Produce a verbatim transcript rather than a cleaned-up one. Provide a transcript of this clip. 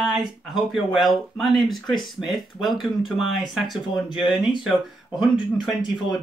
Guys, I hope you're well. My name is Chris Smith. Welcome to my saxophone journey. So a hundred and twenty-four.